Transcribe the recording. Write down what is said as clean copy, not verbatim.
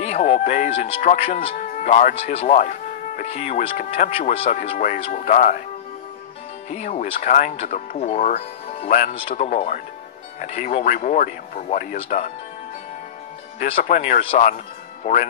He who obeys instructions guards his life, but he who is contemptuous of his ways will die. He who is kind to the poor lends to the Lord, and he will reward him for what he has done. Discipline your son, for in